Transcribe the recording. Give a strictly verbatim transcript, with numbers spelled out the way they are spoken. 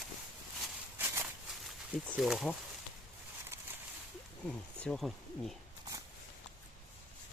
І цього. Ні, цього ні.